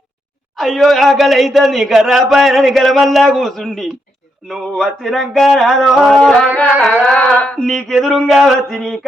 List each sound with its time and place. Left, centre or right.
0.5 s speech: centre
4.5 s speech: centre
5.7 s music: centre
6.1 s a sound: centre
7.3 s a sound: centre
7.6 s speech: centre